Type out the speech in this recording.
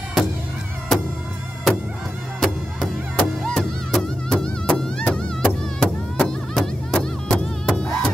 (no speech)